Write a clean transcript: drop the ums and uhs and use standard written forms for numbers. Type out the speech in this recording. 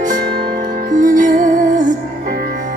Mnie.